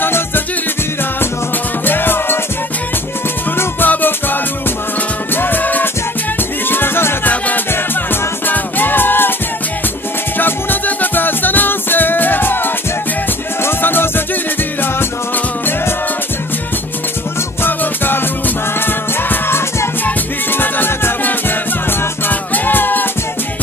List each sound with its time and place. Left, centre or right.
0.0 s music: left
1.9 s music: left
3.5 s music: left
7.2 s music: left
10.3 s music: left
13.7 s music: left
17.6 s music: left